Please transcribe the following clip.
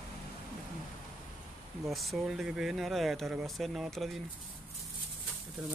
Bus halt එක පේන්නේ අර ඈත අර බස් එක නවත්තලා තියෙන්නේ. එතන.